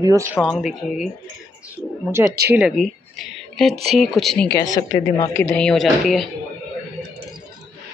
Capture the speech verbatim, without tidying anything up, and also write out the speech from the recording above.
वो स्ट्रॉन्ग दिखेगी। मुझे अच्छी लगी। Let's see, कुछ नहीं कह सकते, दिमाग की दही हो जाती है।